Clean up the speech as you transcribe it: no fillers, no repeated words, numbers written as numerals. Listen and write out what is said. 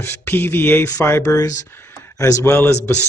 PVA fibers, as well as